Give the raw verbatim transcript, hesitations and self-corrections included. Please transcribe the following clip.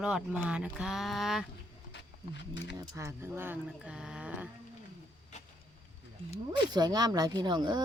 ลอดมานะคะ นี่หน้าผาข้างล่างนะคะ โอ้ยสวยงามหลายพี่น้องเอ้